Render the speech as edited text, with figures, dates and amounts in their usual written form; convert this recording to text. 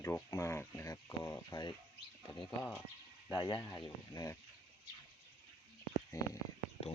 รกมากนะครับ ก็ไปตอนนี้ก็ดาหญ้าอยู่นะครับ นี่ตรง